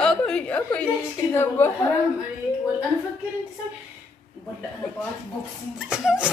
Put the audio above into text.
اكل. ليش كذا؟ والله حرام عليك، ولا أنا أفكر انت سوي، ولا أنا بات boxing.